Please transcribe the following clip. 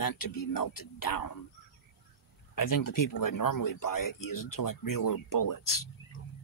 Meant to be melted down. I think the people that normally buy it use it to like reload bullets.